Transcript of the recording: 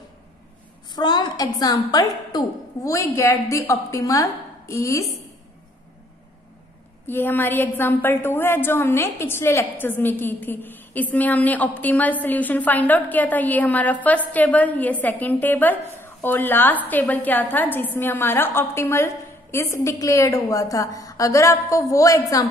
From example 2 we get the optimal is, ये हमारी example 2 है जो हमने पिछले लेक्चर्स में की थी। इसमें हमने optimal solution find out किया था। ये हमारा फर्स्ट टेबल, ये सेकंड टेबल और लास्ट टेबल क्या था जिसमें हमारा optimal is declared हुआ था। अगर आपको वो एग्जाम्पल